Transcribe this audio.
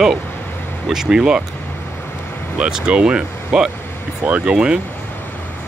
So, wish me luck. Let's go in. But before I go in,